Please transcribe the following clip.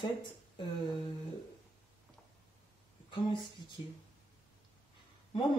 En fait, comment expliquer? Moi,